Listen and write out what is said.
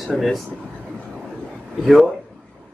Is your